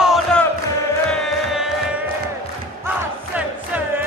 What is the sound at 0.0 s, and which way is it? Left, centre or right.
Music, centre.